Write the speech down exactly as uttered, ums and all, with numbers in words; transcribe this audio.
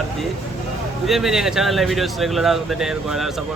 இதேமாரி எங்கள் சேனலில் வீடியோஸ் ரெகுலராக வந்துகிட்டே இருக்கும். எல்லாரும் சப்போர்ட்.